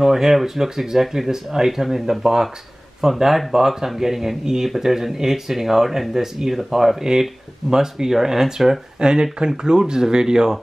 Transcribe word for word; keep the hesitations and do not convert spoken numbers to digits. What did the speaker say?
Over here, which looks exactly this item in the box. From that box, I'm getting an e, but there's an eight sitting out, and this e to the power of eight must be your answer. And it concludes the video.